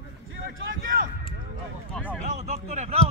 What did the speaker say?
Bravo, doktore, bravo.